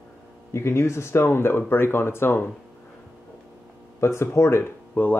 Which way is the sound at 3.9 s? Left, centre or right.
Left.